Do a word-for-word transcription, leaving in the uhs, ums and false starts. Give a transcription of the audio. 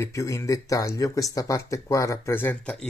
Più in dettaglio, questa parte qua rappresenta il